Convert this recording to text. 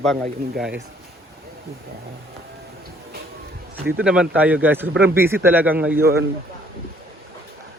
Ba ngayon, guys? Diba? So, dito naman tayo, guys. Sobrang busy talaga ngayon.